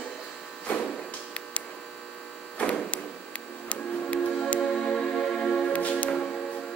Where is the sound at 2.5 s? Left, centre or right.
Left.